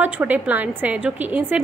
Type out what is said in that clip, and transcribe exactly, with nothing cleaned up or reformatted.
छोटे प्लांट्स हैं जो कि इनसे।